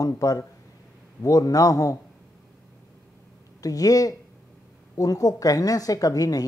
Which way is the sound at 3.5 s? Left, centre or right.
Left.